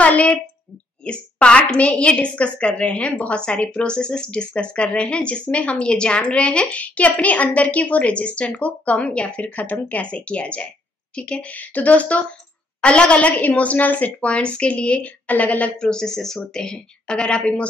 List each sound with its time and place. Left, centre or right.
0.0 s a woman's voice: left
15.9 s a woman's voice: centre